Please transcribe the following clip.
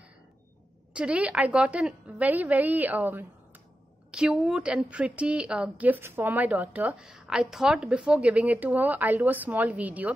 Today I got a very, very cute and pretty gift for my daughter. I thought before giving it to her, I'll do a small video.